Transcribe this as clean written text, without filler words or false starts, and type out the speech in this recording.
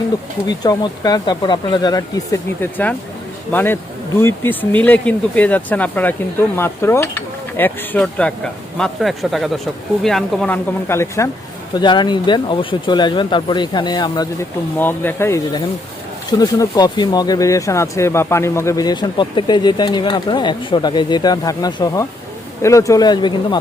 কিন্তু খুবই চমৎকার। তারপর আপনারা যারা টি সেট নিতে চান, মানে দুই পিস মিলে কিন্তু পেয়ে যাচ্ছেন আপনারা কিন্তু মাত্র 100 টাকা, মাত্র 100 টাকা দর্শক। খুবই uncommon uncommon collection. তো যারা নিবেন অবশ্যই চলে আসবেন। তারপরে এখানে আমরা যদি একটু মগ দেখাই, এই যে দেখেন সুন্দর সুন্দর কফি মগের ভেরিয়েশন আছে বা পানির মগের ভেরিয়েশন, প্রত্যেকটাই যেটাই নেবেন আপনারা 100 টাকায়, যেটা ঢাকনা সহ এগুলো চলে আসবে কিন্তু।